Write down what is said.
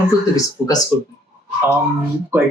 উপর তো বেশি ফোকাস করবেন? কয়েক।